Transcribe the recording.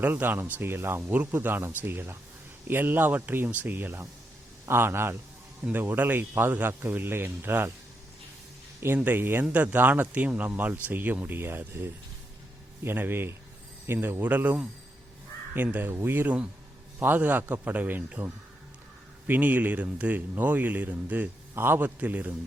உடல் தானம் செய்யலாம், உறுப்பு தானம் செய்யலாம், எல்லாவற்றையும் செய்யலாம். ஆனால் இந்த உடலை பாதுகாக்கவில்லை என்றால் இந்த எந்த தானத்தையும் நம்மால் செய்ய முடியாது. எனவே இந்த உடலும் இந்த உயிரும் பாதுகாக்கப்பட வேண்டும். பிணியிலிருந்து, நோயிலிருந்து, ஆபத்திலிருந்து.